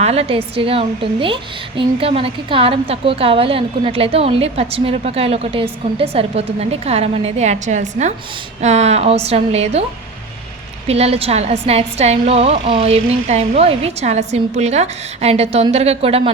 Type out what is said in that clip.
టేస్టీగా ఉంటుంది. ఇంకా మనకి కారం తక్కువ కావాలి అనుకున్నట్లయితే ఓన్లీ పచ్చిమిరపకాయలు ఒకటి వేసుకుంటే సరిపోతుందండి. కారం అనేది యాడ్ చేయాల్సిన అవసరం లేదు. పిల్లలు చాలా స్నాక్స్ టైంలో, ఈవినింగ్ టైంలో ఇవి చాలా సింపుల్గా అండ్ తొందరగా కూడా.